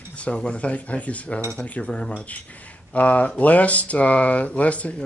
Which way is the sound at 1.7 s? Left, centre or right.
Left.